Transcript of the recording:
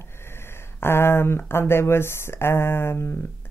And there was.